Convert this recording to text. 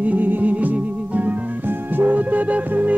Ούτε παιχνίδι.